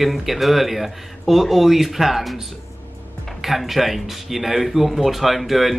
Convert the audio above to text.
Get there earlier. All these plans can change, you know. If you want more time doing